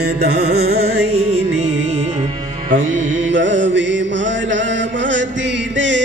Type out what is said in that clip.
દાયિની અંબ વિમલમતિ.